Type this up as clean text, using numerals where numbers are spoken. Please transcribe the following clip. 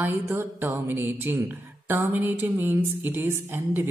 Either terminating. Terminating means it is end.